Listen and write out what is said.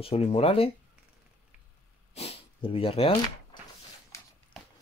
José Luis Morales, del Villarreal.